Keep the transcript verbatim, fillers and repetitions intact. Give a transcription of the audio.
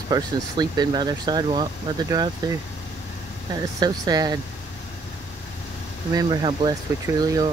Person sleeping by their sidewalk, by the drive-thru. That is so sad. Remember how blessed we truly are.